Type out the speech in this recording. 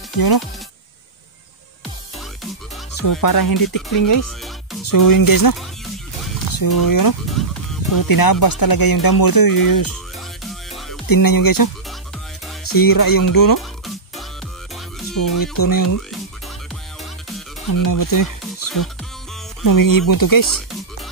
Yun, no? So parang hindi tikling guys. So yun guys, no? So yun, no? So tinabas talaga yung damo ito. Tingnan nyo guys, no? Sira yung doon, no? So ito na yung ano ba ito eh? So yung ibon to guys.